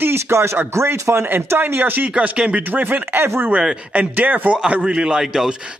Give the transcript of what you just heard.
These cars are great fun and tiny RC cars can be driven everywhere, and therefore I really like those.